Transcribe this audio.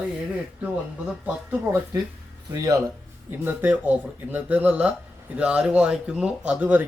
7, 8, 9, 10 product free ആണ് ഇന്നത്തെ offer. ഇന്നത്തെ എന്നല്ല, ഇത് ആര് വാങ്ങിക്കുന്നു അതുവരെ.